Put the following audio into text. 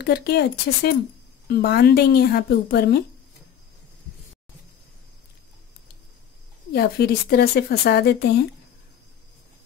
करके अच्छे से बांध देंगे यहाँ पे ऊपर में, या फिर इस तरह से फंसा देते हैं।